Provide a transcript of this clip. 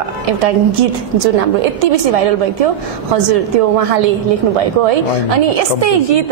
एउटा गीत जुन हाम्रो यति बेसी भाइरल भएको थियो, हजुर, त्यो उहाँले लेख्नु भएको है। अनि यस्तै गीत।